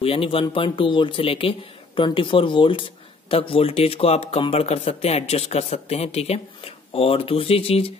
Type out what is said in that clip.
यानी 1.2 वोल्ट से लेके 24 वोल्ट्स तक वोल्टेज को आप कम बढ़ कर सकते हैं, एडजस्ट कर सकते हैं, ठीक है। और दूसरी चीज।